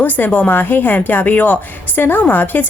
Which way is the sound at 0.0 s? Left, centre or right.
Left.